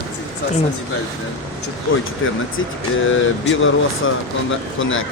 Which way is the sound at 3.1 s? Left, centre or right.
Left.